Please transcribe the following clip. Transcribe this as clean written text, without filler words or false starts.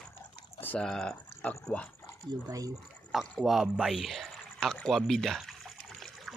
Sa Aqua. Lubay. Aqua Bay. Aqua Vida.